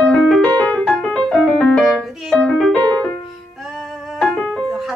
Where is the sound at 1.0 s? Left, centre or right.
Centre.